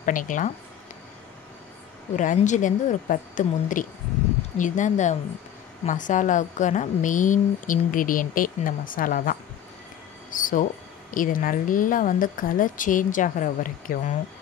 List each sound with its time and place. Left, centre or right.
0.0 s speech: left
2.1 s speech: left